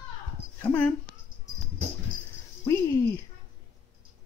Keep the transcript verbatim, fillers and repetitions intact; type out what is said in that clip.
Come on. Wee.